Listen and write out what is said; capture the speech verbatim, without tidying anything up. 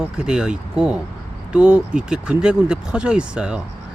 이렇게 되어 있고 또 이렇게 군데군데 퍼져 있어요.